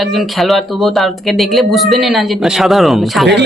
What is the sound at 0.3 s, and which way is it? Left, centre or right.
Speech, centre.